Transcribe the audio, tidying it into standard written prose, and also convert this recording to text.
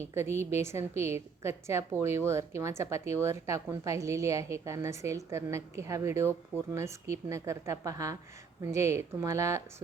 कधी बेसन पीठ कच्च्या पोळीवर किंवा चपातीवर टाकून पाहिलेली आहे का? नसेल तर नक्की हा व्हिडिओ पूर्ण स्किप न करता पहा, म्हणजे तुम्हाला.